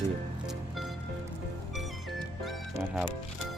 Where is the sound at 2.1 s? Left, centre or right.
Centre.